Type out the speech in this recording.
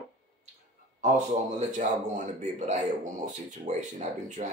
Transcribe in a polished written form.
Also, I'm going to let y'all go in a bit, but I have one more situation. I've been trying.